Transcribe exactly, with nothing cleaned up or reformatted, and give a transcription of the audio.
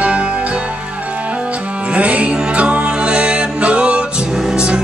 But I ain't gonna let no